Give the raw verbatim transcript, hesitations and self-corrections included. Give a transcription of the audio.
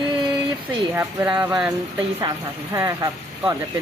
ที่ยี่สิบสี่ครับ เวลาประมาณตีสามสามสิบห้าครับ ก่อนจะเป็น